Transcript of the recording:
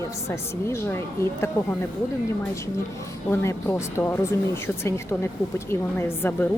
Все свіже, і такого не буде в Німеччині. Вони просто розуміють, що це ніхто не купить, і вони заберуть.